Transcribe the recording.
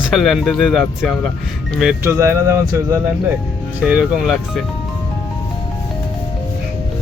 সুইজারল্যান্ডে যে যাচ্ছি আমরা, মেট্রো যায় না যেমন সুইজারল্যান্ডে, সেই রকম লাগছে।